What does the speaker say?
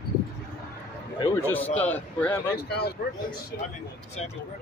Hey, we're having Today's Kyle's birthday. I mean, Sammy's birthday.